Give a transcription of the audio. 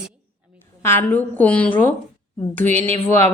আলু কুমড়ো ধুয়ে নেব।